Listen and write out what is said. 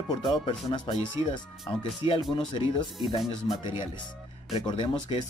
Reportado personas fallecidas, aunque sí algunos heridos y daños materiales. Recordemos que